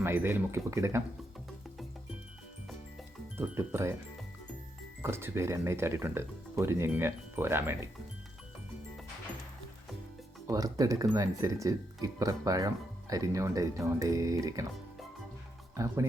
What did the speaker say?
മൈദയിൽ മുക്കി പൊക്കിയെടുക്കാം. തൊട്ടിപ്പുറേ കുറച്ച് പേര് എണ്ണയിൽ ചാടിയിട്ടുണ്ട് പൊരിഞ്ഞിങ്ങ് പോരാൻ വേണ്ടി. വറുത്തെടുക്കുന്നതനുസരിച്ച് ഇപ്പുറ പഴം അരിഞ്ഞുകൊണ്ടരിഞ്ഞുകൊണ്ടേയിരിക്കണം. ആ പണി.